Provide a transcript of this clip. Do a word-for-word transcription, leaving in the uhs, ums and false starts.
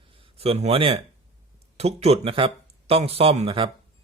ส่วนหัวเนี่ย ทุกจุดนะครับต้องซ่อมนะครับ